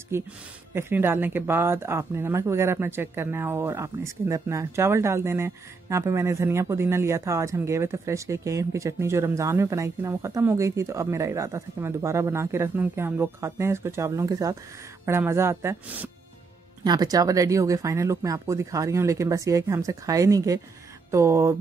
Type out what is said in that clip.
इसकी यखनी डालने के बाद आपने नमक वगैरह अपना चेक करना है और आपने इसके अंदर अपना चावल डाल देना है। यहाँ पे मैंने धनिया पुदीना लिया था, आज हम गए हुए थे फ्रेश लेके आए, उनकी चटनी जो रमज़ान में बनाई थी ना वो ख़त्म हो गई थी, तो अब मेरा इरादा था कि मैं दोबारा बना के रख लूँ कि हम लोग खाते हैं इसको चावलों के साथ, बड़ा मज़ा आता है। यहाँ पे चावल रेडी हो गए, फाइनल लुक मैं आपको दिखा रही हूँ, लेकिन बस ये है कि हमसे खाए नहीं गए तो।